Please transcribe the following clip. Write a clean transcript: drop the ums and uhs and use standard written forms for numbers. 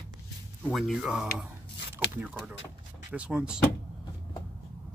When you open your car door. This one's.